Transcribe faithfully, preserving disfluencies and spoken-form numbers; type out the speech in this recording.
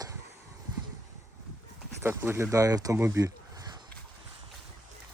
Ось так виглядає автомобіль.